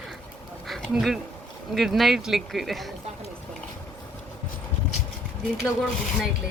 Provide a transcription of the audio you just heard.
Good Knight liquid. దీంట్లో కూడా good night.